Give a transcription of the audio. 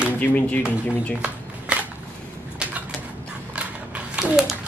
Dingy mingy, dingy mingy. Yeah.